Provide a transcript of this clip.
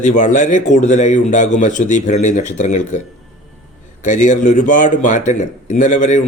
വളരെ കൂടുതലായി ഉണ്ടാകും അശ്വതി ഭരണി നക്ഷത്രങ്ങൾക്ക്. കരിയറിൽ ഒരുപാട് മാറ്റങ്ങൾ, ഇന്നലെ വരെ.